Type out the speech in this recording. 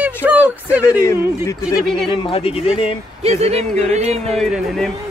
Çok severim. Düttüde binelim, hadi gidelim. Gezelim, görelim, öğrenelim.